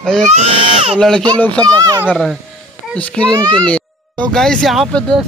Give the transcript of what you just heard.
ये लड़के लोग सब लफड़ा कर रहे हैं आइसक्रीम के लिए। तो गाइस यहाँ पे देख।